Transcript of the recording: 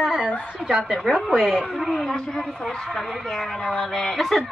She dropped it real quick. Oh my gosh, we're having so much fun in here and I love it.